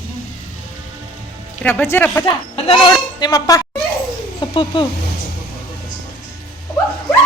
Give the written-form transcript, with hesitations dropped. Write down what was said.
ರಬಜ ರಬಜ ಅಂದ ನೋಡು ನಿಮ್ಮಪ್ಪ. ಅಪ್ಪು ಅಪ್ಪು.